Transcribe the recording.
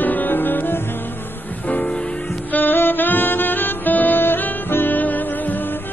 (no speech)